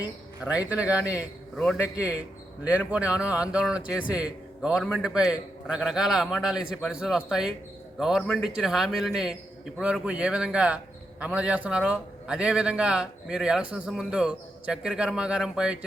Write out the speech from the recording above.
రైతులు కానీ రోడ్డెక్కి లేనిపోని ఆందోళన చేసి గవర్నమెంట్పై రకరకాల అమాండాలు వేసి పరిస్థితులు వస్తాయి. గవర్నమెంట్ ఇచ్చిన హామీలని ఇప్పటివరకు ఏ విధంగా అమలు చేస్తున్నారో అదేవిధంగా మీరు ఎలక్షన్స్ ముందు చక్కెర కర్మాగారంపై ఇచ్చిన.